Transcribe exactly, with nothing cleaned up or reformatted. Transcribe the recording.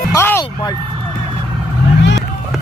Oh my!